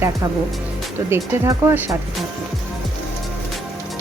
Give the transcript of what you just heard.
দেখাবো। তো দেখতে থাকো আর সাথে থাকো।